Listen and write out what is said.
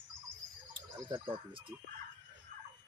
হালকা টক মিষ্টি।